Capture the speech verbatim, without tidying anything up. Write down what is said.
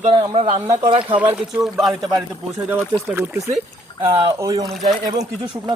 সুতরাং আমরা রান্না করা খাবার কিছু বাড়িতে বাড়িতে পৌঁছে দেওয়ার চেষ্টা করতেছি আহ, ওই অনুযায়ী, এবং কিছু শুকনো।